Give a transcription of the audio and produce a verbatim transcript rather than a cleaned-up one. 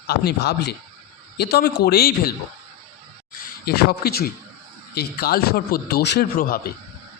আপনি ভাবলে এ তো আমি করেই ফেলব। এ সব কিছুই এই কালসর্প দোষের প্রভাবে।